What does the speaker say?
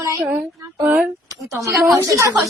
হ্যাঁ। স্বীকার কর, স্বীকার কর।